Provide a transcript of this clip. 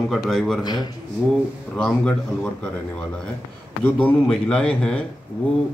का ड्राइवर है वो रामगढ़ अलवर का रहने वाला है। जो दोनों महिलाएं हैं वो